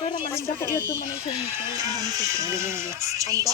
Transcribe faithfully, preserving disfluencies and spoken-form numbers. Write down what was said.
Pero malinda ko iya to man sa ito. Ang ano sa Anda.